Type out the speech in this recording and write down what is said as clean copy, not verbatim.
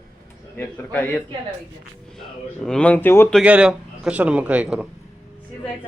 एक तर काय येत. केला पाहिजे. मग ते होतो गेल्यावर कशाला मग काय करू? शिजायचं.